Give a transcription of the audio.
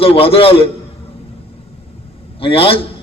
वादळ आलं आणि आज.